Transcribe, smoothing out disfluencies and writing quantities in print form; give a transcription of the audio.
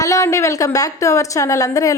Hello అండి, welcome back to our channel. అందరూ.